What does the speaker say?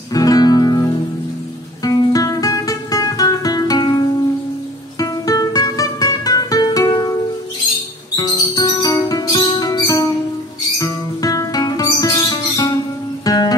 (no speech)